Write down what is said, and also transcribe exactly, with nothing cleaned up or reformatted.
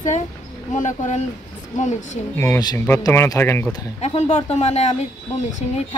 মনে করেন ময়মনসিংহ। ময়মনসিংহ। বর্তমানে থাকেন কোথায়? এখন বর্তমানে আমি ময়মনসিংহেই।